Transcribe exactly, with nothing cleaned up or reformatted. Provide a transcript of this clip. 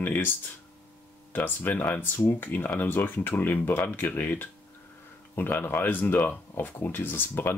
Ist, dass wenn ein Zug in einem solchen Tunnel in Brand gerät und ein Reisender aufgrund dieses Brandes